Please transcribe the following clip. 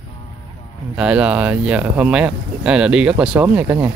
Hiện tại là giờ hôm mấy đây là đi rất là sớm nha cả nhà.